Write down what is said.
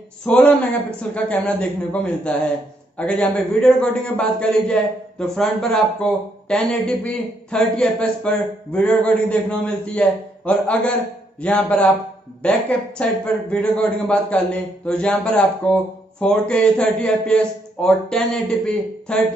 16 megapixel का camera देखने को मिलता है। अगर यहाँ पे वीडियो रिकॉर्डिंग की बात कर ली जाए तो फ्रंट पर आपको 1080p 30 fps पर वीडियो रिकॉर्डिंग देखने को मिलती है और अगर यहाँ पर आप बैक साइड पर वीडियो रिकॉर्डिंग की बात कर लें तो यहाँ पर आपको 4K 30 fps और 1080p 30।